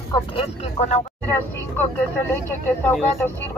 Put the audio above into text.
Es que con 5, queso leche, queso ahogado, sirva.